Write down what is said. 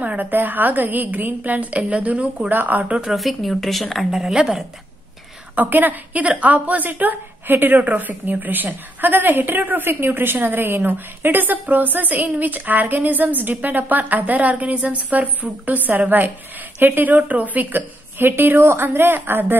ಮಾಡುತ್ತೆ. ಹಾಗಾಗಿ green plants ಎಲ್ಲದೂ ಕೂಡ autotrophic nutrition under ಅಲ್ಲೇ ಬರುತ್ತೆ. ಓಕೆನಾ? ಇದ್ರ ಆಪೋಸಿಟ್ ಹೆಟಿರೋಟ್ರೋಫಿಕ್ ನ್ಯೂಟ್ರಿಷನ್. ಹಾಗಾದ್ರೆ ಹೆಟಿರೋಟ್ರೋಫಿಕ್ ನ್ಯೂಟ್ರಿಷನ್ ಅಂದ್ರೆ ಏನು? It is a process in which organisms depend upon other organisms for food to survive. Heterotrophic, hetero ಅಂದ್ರೆ ಅದರ್.